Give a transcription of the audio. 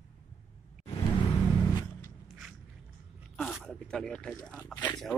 Nah, kalau kita lihat dari agak jauh.